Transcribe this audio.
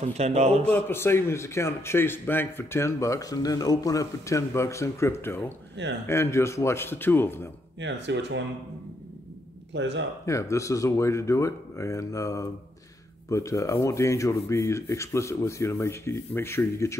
From $10. Open up a savings account at Chase Bank for $10, and then open up a $10 in crypto. Yeah. And just watch the two of them. Yeah, and see which one plays out. Yeah, this is a way to do it, and but I want the angel to be explicit with you to make sure you get your